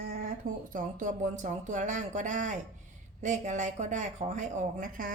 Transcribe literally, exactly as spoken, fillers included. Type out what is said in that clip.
ธุสองตัวบนสองตัวล่างก็ได้ เลขอะไรก็ได้ขอให้ออกนะคะ